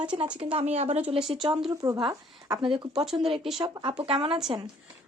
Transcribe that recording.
আছেন। আজকে কিন্তু আমি আবারও চলে এসেছি চন্দ্রপ্রভা, আপনাদের খুব পছন্দের একটি শপ। আপু কেমন আছেন?